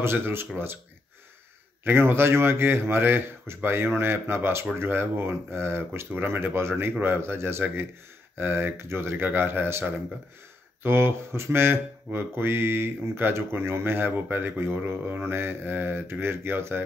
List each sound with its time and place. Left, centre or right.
0.0 s speech: right
1.9 s speech: right